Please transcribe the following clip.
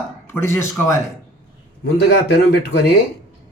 పొడి చేసుకోవాలి. ముందుగా పెనం పెట్టుకొని.